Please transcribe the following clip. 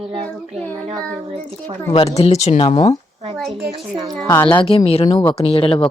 ప్రేమలో అభివృద్ధి వర్ధిల్లుచున్నామో వర్ధిల్లుచున్నాము. అలాగే మీరును ఒకని యెడల.